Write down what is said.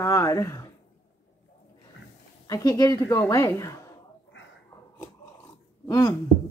God. I can't get it to go away.